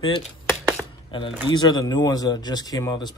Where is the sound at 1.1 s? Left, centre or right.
Centre.